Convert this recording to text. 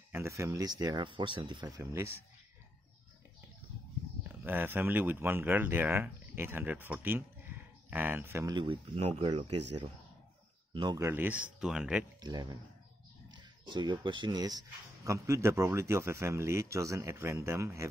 And the families, there are 475 families. Family with one girl, there are 814, and family with no girl, okay, 0. No girl is 211. So your question is, compute the probability of a family chosen at random.